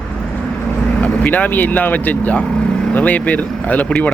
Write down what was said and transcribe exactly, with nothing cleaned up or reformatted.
அப்போ பினாமியை இல்லாமல் செஞ்சால் நிறைய பேர் அதில் பிடிபட.